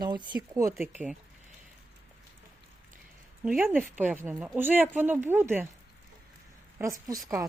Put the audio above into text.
На оці котики. Ну, я не впевнена. Уже як воно буде розпускати.